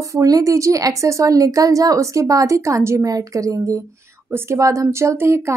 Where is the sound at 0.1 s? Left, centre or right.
Right.